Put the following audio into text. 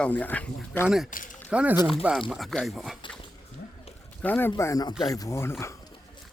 အောင်နေကားနဲ့ဆိုတော့ပတ်မှာအကြိုက်ပေါ့ကားနဲ့ပတ်ရင်တော့အကြိုက်ပေါ့လို့။